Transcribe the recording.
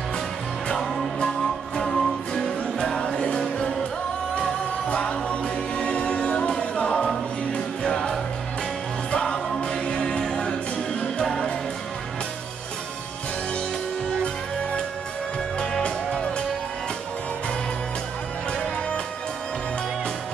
Come walk on through the valley. Follow me in with all you got. Follow me into the valley.